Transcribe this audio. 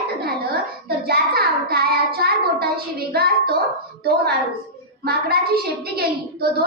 झालं तर ज्याचा अंगठा या चार बोटांशी वेगळा असतो तो माणूस. माकडाची शेपटी गेली तो दोन.